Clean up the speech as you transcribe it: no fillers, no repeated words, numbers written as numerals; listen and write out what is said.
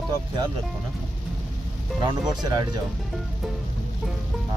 तो आप ख्याल रखो ना, राउंड अबाउट से राइट जाओ।